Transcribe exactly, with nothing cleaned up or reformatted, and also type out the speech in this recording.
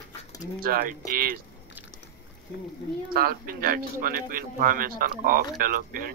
साल्पिन्जाइटिस भनेको inflammation of fallopian.